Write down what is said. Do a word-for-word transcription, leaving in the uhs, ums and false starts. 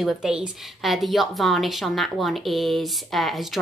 Of these. Uh, the yacht varnish on that one is uh, has dried.